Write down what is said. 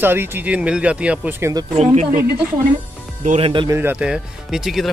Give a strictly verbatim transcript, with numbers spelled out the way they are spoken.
सारी चीज़ें मिल जाती हैं आपको इसके अंदर। क्रोम के डो, फोन का वेट भी तो सोने में। डोर हैंडल मिल जाते हैं। नीचे की तरफ।